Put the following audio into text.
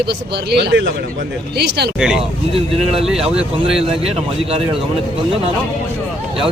Bus ಬರಲಿಲ್ಲ. List. ಹೇಳಿ. ಮುಂದಿನ ದಿನಗಳಲ್ಲಿ ಯಾವುದೇ ತೊಂದರೆ ಇಲ್ಲದಂಗೆ ನಮ್ಮ ಅಧಿಕಾರಿಗಳ ಗಮನಕ್ಕೆ ತಂದು ನಾನು.